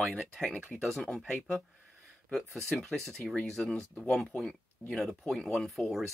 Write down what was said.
And it technically doesn't on paper, but for simplicity reasons, the 1 point, you know, the 0.14 is